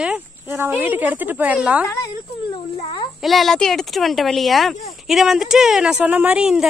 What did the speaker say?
இதை நம்ம வீட்டுக்கு எடுத்துட்டு போயிடலாம். இல்ல எல்லாத்தையும் எடுத்துட்டு வந்துட்டேன் வெளியே. இதை வந்துட்டு நான் சொன்ன மாதிரி இந்த